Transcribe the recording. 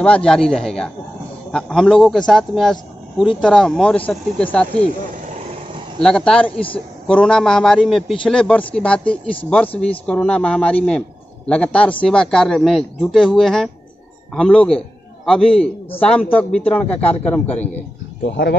सेवा जारी रहेगा। हम लोगों के साथ में आज पूरी तरह मौर्य शक्ति के साथ ही लगातार इस कोरोना महामारी में पिछले वर्ष की भांति इस वर्ष भी इस कोरोना महामारी में लगातार सेवा कार्य में जुटे हुए हैं। हम लोग अभी शाम तक वितरण का कार्यक्रम करेंगे। तो हर।